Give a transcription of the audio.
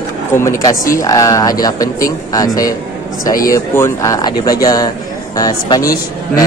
Komunikasi adalah penting. Saya pun ada belajar Spanish.